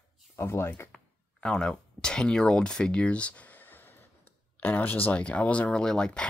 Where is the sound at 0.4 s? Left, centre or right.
Left.